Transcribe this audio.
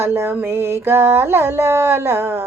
మేఘాలలాల.